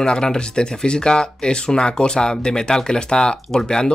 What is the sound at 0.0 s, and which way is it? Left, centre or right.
Speech, centre.